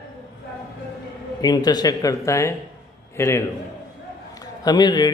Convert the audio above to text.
Intersect करता है LLO। हमें।